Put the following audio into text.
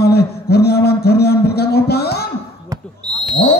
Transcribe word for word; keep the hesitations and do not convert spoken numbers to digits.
Oleh Kurniawan, Kurniawan berikan umpan. Oh.